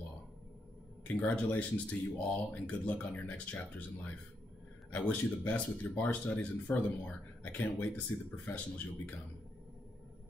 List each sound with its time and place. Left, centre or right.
1.0 s speech: left